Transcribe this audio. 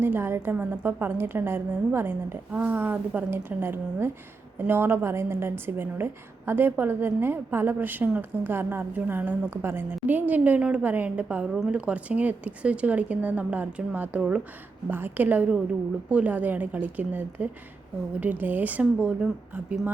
ലാലേട്ടൻ വന്നപ്പോൾ പറഞ്ഞിട്ടുണ്ടായിരുന്നെന്ന് പറയുന്നുണ്ട്. അത് പറഞ്ഞിട്ടുണ്ടായിരുന്നെന്ന് നോറ പറയുന്നുണ്ട് അൻസിബേനോട്. അതേപോലെ തന്നെ പല പ്രശ്നങ്ങൾക്കും കാരണം അർജുനാണ് എന്നൊക്കെ പറയുന്നുണ്ട്. ഡിയൻ ജിന്റോയിനോട് പറയുന്നുണ്ട് പവർ റൂമിൽ കുറച്ചെങ്കിലും എത്തിക്സ് വെച്ച് കളിക്കുന്നത് നമ്മുടെ അർജുൻ മാത്രമേ ഉള്ളൂ, ബാക്കിയെല്ലാവരും ഒരു ഉളുപ്പുമില്ലാതെയാണ് കളിക്കുന്നത്, ഒരു ലേശം പോലും അഭിമാനം.